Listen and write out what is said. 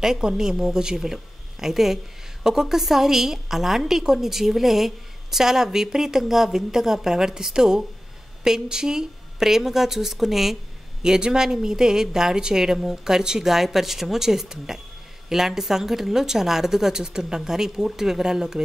కొన్ని మూగజీవులు. అయితే ఒక్కొక్కసారి అలాంటి కొన్ని జీవులే చాలా విపరీతంగా వింతగా ప్రవర్తిస్తూ పెంచి ప్రేమగా చూసుకునే యజమాని మీదే దాడి చేయడము, కరిచి గాయపరచడము చేస్తుంటాయి. ఇలాంటి సంఘటనలు చాలా అరుదుగా చూస్తుంటాం. కానీ పూర్తి వివరాల్లోకి.